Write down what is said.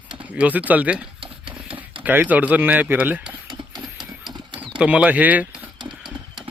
व्यवस्थित चालते, काहीच अडचण नाही आहे पेराले. फक्त मला हे.